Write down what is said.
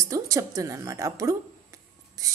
చెప్తుంది అనమాట. అప్పుడు.